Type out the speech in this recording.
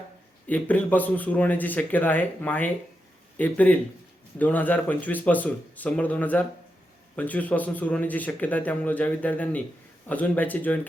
एप्रिलपासून सुरू होण्याची शक्यता आहे. माहे एप्रिल 2025पासून, समर 2025पासून सुरू होण्याची शक्यता आहे. त्यामुळे ज्या विद्यार्थ्यांनी अजून बॅचेस जॉईन